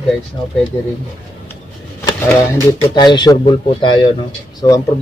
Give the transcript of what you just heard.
Guys, no, pwede rin. Para hindi po tayo sure ball po tayo, no. So ang